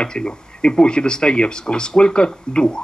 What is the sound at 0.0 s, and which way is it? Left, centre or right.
Speech, left.